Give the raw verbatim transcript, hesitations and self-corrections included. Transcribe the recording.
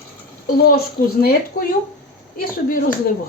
Ложку з ниткою і собі розливаю.